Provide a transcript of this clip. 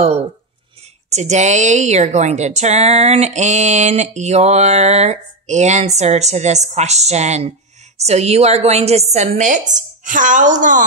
Today, you're going to turn in your answer to this question. So you are going to submit how long.